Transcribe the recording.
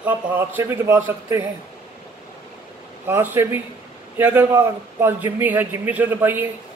आप हाथ से भी दबा सकते हैं, हाथ से भी, या अगर आपके पास जिम्मी है जिम्मी से दबाइए।